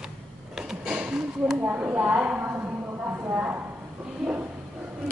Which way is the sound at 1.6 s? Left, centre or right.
Right.